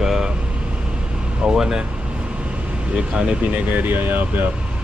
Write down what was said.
Oven है, ये खाने पीने का एरिया है। यहाँ पे आप।